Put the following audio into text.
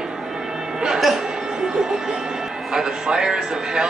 Are the fires of hell?